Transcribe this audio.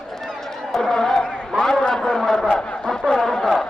மாடு நாச்சியார் மாடுப்பா. சுத்த வருப்பா.